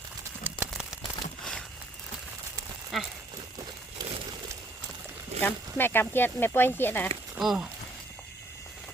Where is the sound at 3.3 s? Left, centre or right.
Right.